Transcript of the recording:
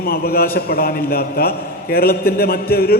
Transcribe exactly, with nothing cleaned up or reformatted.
അവകാശപ്പെടാനില്ലാത്ത കേരളത്തിന്റെ മറ്റൊരു.